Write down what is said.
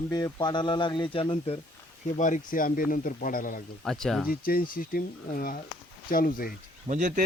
आंबे पाडायला लागल्याच्या नंतर हे बारीकसे आंबे नंतर पाडायला लागतात. म्हणजे चेन सिस्टीम चालूच आहे याची. म्हणजे ते.